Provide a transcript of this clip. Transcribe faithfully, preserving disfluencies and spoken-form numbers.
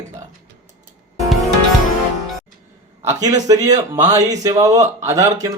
घेतला. अखिल स्तरीय महा ई सेवा व आधार केंद्र.